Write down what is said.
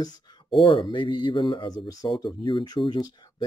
or maybe even as a result of new intrusions,